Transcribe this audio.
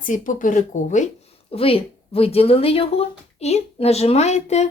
Цей поперековий, ви виділили його і нажимаєте.